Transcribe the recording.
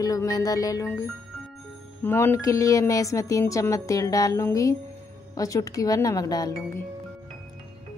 Kilo मैदा ले लूँगी। मोन के लिए मैं इसमें 3 चम्मच तेल डाल लूँगी और चुटकी भर नमक डाल लूँगी।